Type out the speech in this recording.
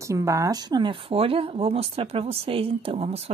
Aqui embaixo na minha folha, vou mostrar pra vocês então. Vamos